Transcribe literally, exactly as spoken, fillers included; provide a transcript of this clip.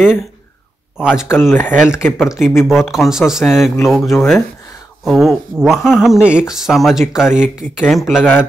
आजकल हेल्थ के प्रति भी बहुत कॉन्शियस हैं लोग जो है, वो वहाँ हमने एक सामाजिक कार्य कैंप लगाया।